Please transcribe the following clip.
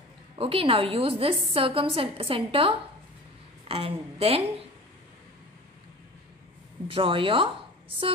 Okay, now use this circumcenter and then draw your circle.